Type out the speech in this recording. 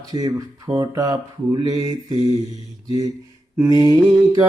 আছে ফোটা ফুলেতে যে নেই।